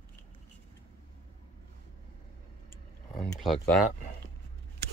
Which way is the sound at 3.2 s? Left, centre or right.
Centre.